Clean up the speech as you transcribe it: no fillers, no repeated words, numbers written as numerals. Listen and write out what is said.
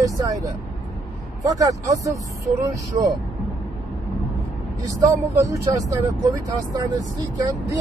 Vesaire. Fakat asıl sorun şu. İstanbul'da 3 hastane Covid hastanesiyken diğer